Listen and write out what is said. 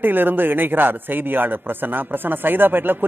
இருந்து இணைகிறார் செய்தியாளர் பிரசன்னா. பிரசன்னா, சைதாப்பேட்டையில.